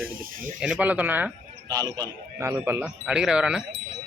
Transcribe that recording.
Rate చెప్తుంది. ఎన్ని పళ్ళతో ఉన్నాయా? నాలుగు పళ్ళు. నాలుగు పళ్ళ. అడిగిరా ఎవరన్నా?